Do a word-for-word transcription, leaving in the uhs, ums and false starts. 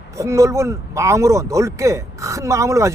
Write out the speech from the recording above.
폭넓은 마음으로 넓게 큰 마음을 가지고.